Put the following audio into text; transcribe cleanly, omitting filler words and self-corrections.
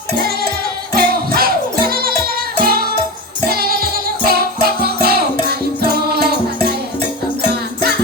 โอ้โห โอ้โอ้โอ้โอ้โอ้มาอินโต